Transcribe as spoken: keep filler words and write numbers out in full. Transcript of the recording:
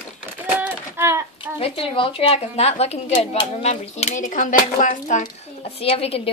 Victory Valtryek is not looking good, but remember, he made a comeback last time. Let's see if he can do